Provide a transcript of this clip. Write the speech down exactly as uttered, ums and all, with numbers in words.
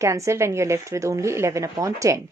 cancelled and you're left with only eleven upon ten.